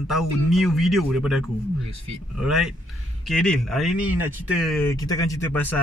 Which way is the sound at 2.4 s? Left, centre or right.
Centre.